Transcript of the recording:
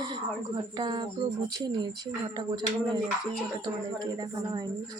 ঘরটা পুরো গুছিয়ে নিয়েছি, ঘরটা গোছানো হয়ে গেছে, ওটা তোমাদেরকে দেখানো হয়নি।